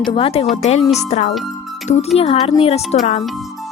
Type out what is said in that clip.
Готель Містрал. Тут є гарний ресторан.